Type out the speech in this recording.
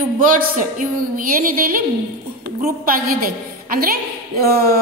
Birds ಇವು ಏನಿದೆ ಇಲ್ಲಿ ಗ್ರೂಪ್ ಆಗಿದೆ ಅಂದರೆ.